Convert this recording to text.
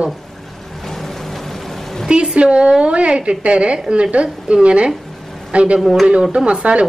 തീ സ്ലോ ആയിട്ട് ഇട്ടേരെ. എന്നിട്ട് ഇങ്ങനെ അതിന്റെ മുകളിലോട്ട് മസാല.